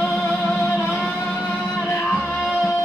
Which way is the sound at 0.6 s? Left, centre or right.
Left.